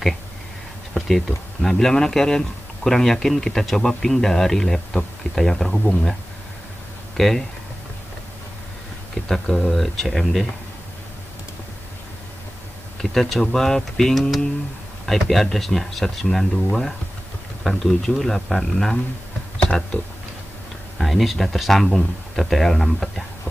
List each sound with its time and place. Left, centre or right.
1.0 s speech: centre
7.2 s speech: centre
9.3 s speech: centre
13.1 s speech: centre
21.0 s speech: centre